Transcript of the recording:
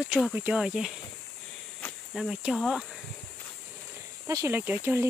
Tsuag kuv cov ces lawv mam cog, tab sis lawv cov cog lig.